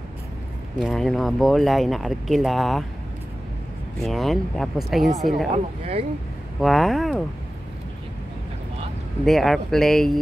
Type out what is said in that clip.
Yan, mga bola, inaarkila. Yan. Tapos ayun sila. Oh. Wow. They are playing.